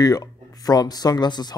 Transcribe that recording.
From Sunglasses.